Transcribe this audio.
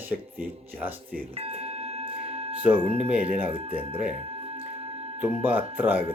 ಶಕ್ತಿ ಜಾಸ್ತಿ ಇರುತ್ತೆ. ಸೊ ಹುಣ್ಣಿಮೆಯಲ್ಲಿ ಏನಾಗುತ್ತೆ ಅಂದರೆ ತುಂಬ ಹತ್ರ ಆಗುತ್ತೆ.